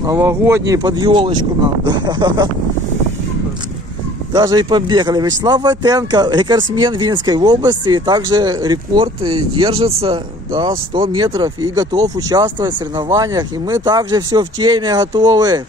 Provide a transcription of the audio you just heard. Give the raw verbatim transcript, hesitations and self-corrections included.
Новогодний под елочку нам. Даже и побегали. Вячеслав Войтенко, рекордсмен Винницкой области, и также рекорд держится, да, сто метров, и готов участвовать в соревнованиях. И мы также все в теме готовы.